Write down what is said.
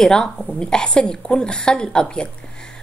ومن الأحسن يكون الخل الأبيض.